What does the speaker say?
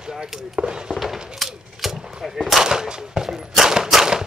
Exactly. I hate these places.